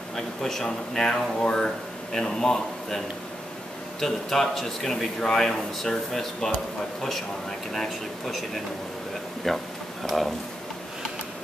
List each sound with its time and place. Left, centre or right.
0.1 s a man's voice: centre
4.0 s a man's voice: centre
7.7 s a man's voice: centre
9.5 s a man's voice: centre